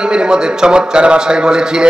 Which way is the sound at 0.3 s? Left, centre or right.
Centre.